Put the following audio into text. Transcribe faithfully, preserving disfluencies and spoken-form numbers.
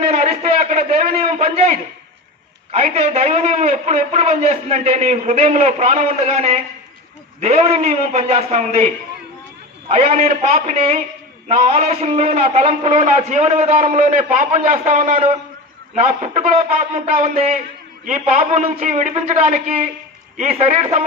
నేను అరిస్తే అక్కడ దైవ నియమం పనిచేయదు. అయితే దైవ నియమం ఎప్పుడు ఎప్పుడు పనిచేస్తుందంటే నీ హృదయంలో ప్రాణం ఉండగానే దేవుని నియమం పనిచేస్తా ఉంది. అయ్యా, నేను పాపిని, నా ఆలోచనలు, నా తలంపులు, నా జీవన విధానంలో నేను పాపం చేస్తా ఉన్నాను, నా పుట్టుకలో పాపం ఉంటా ఉంది. ఈ పాపం నుంచి విడిపించడానికి ఈ శరీర సంబంధ.